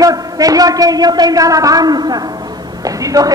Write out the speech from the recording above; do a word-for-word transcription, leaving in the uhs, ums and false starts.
Señor, que yo tenga alabanza. Bendito.